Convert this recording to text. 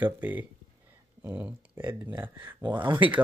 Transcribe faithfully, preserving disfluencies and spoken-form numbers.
Kape. Mm, pwede na. Mukhang amoy.